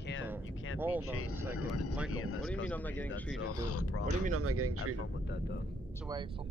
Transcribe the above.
You can't be Hold on a second. chased and run into EMS Michael, what do you mean I'm not custody. That's getting treated, dude? also a problem. What do you mean I'm not getting treated? Have fun with that though. Away.